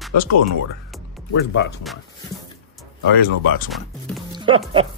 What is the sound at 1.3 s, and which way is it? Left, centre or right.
Speech, left.